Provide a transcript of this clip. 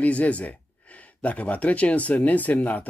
Realizeze. Dacă va trece însă neînsemnată,